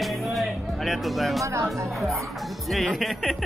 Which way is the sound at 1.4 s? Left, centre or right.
Right.